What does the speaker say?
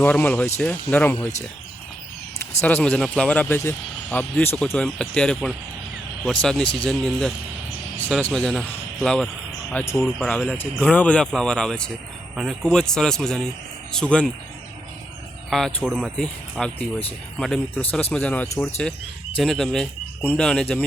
Normal હોય છે, નરમ હોય છે. સરસ મજાના ફ્લાવર આપે છે. આપ જોઈ શકો છો એમ અત્યારે પણ વરસાદની સિઝનની અંદર સરસ મજાના ફ્લાવર આ છોડ ઉપર આવેલા છે. ઘણા બધા ફ્લાવર આવે છે અને ખૂબ જ સરસ મજાની સુગંધ આ છોડમાંથી આવતી હોય છે. માટે મિત્રો, સરસ મજાનો આ છોડ છે, જેને તમે કુંડા અને જમીન.